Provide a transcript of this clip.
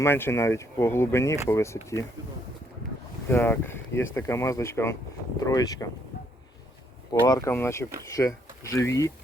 Менше навіть по глибині, по висоті. Так, є така маздочка, вон, троєчка. По аркам начебто ще живі.